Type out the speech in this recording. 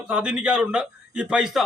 സ്വാധീനിക്കാറുണ്ട് ഈ പൈസ.